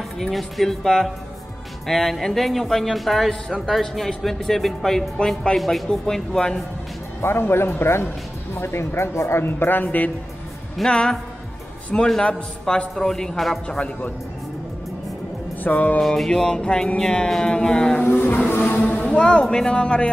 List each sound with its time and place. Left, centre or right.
0.3 s speech: centre
5.6 s speech: centre
7.2 s speech: left
9.5 s speech: left
9.8 s music: left
10.9 s speech: centre
12.2 s speech: centre
13.7 s speech: left
15.6 s music: left
16.3 s speech: centre
18.1 s music: left
18.5 s music: left
18.9 s speech: centre